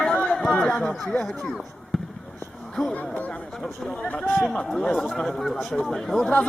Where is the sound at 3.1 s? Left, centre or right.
Left.